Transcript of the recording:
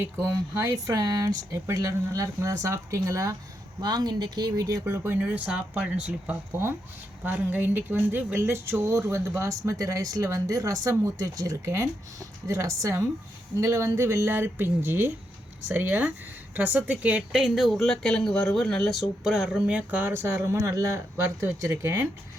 Hi friends, எப்படி எல்லோரும் நல்லா இருக்குங்களா? சாப்பிட்டீங்களா? வாங்க இன்றைக்கி வீடியோக்குள்ளே போய் என்னோடய சாப்பாடுன்னு சொல்லி பார்ப்போம். பாருங்கள், இன்றைக்கி வந்து வெள்ளைச்சோறு வந்து பாஸ்மதி ரைஸில் வந்து ரசம் ஊற்றி வச்சுருக்கேன். இது ரசம். இங்கே வந்து வெள்ளாரி பிஞ்சு, சரியா? ரசத்துக்கு ஏற்ற இந்த உருளைக்கிழங்கு வறுவல் நல்லா சூப்பராக அருமையாக காரசாரமாக நல்லா வறுத்து வச்சுருக்கேன்.